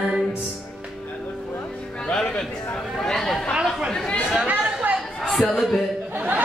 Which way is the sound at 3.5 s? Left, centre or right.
Centre.